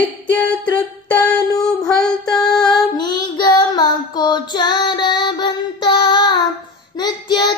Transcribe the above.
ನಿತ್ಯ ತೃಪ್ತನು ಭಲ್ತ. ನಿಗಮ ಗೋಚರ ಬಂತ ನಿತ್ಯ.